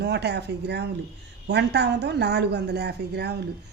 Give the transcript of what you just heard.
150 గ్రాములు, వంట ఆముదం 450 గ్రాములు.